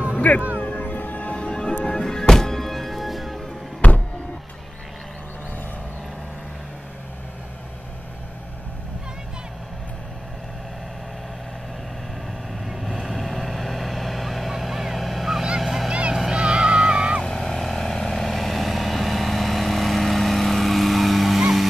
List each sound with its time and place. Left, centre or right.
0.1 s music: left
1.3 s music: left; by 3.3 s centre
3.8 s a sound: left
12.5 s vehicle: centre
15.6 s a sound: centre
15.9 s vehicle: right
16.3 s music: right
17.2 s vehicle: centre
21.4 s music: centre